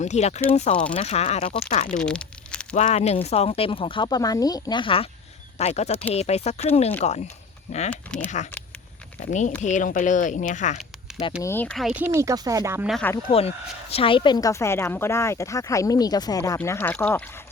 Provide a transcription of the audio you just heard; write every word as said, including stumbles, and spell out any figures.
ทีละครึ่งซองนะคะอ่ะเราก็กะดู ว่าหนึ่งซองเต็มของเขาประมาณนี้นะคะ ต่ายก็จะเทไปสักครึ่งหนึ่งก่อนนะนี่ค่ะ แบบนี้เทลงไปเลยเนี่ยค่ะ แบบนี้ใครที่มีกาแฟดำนะคะ ทุกคนใช้เป็นกาแฟดำก็ได้ แต่ถ้าใครไม่มีกาแฟดำนะคะ ก็